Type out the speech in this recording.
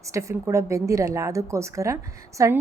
Stuffing ಕೂಡ ಬೆಂದಿರಲ್ಲ. ಅದಕ್ಕೋಸ್ಕರ ಸಣ್ಣ.